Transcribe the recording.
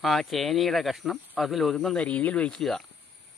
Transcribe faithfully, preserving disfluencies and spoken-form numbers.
ആ ചേനയുടെ കഷ്ണം അതിലൊതുങ്ങുന്ന രീതിയിൽ വയ്ക്കുക.